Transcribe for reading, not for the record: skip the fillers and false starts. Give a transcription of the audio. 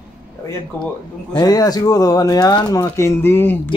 Riyadh ko, doon ko Eh, siguro, ano yan, mga candy.